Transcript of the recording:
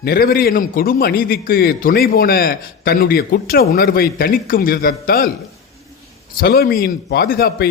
நிறவெறி எனும் கொடும் அநீதிக்கு துணை போன தன்னுடைய குற்ற உணர்வை தணிக்கும் விதத்தால் சலோமியின் பாதுகாப்பை